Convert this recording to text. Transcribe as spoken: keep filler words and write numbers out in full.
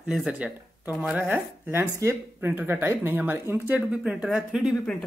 Laser jet. तो हमारा है लैंडस्केप प्रिंटर का टाइप नहीं, हमारा इंकजेट भी प्रिंटर है, थ्री डी भी प्रिंटर।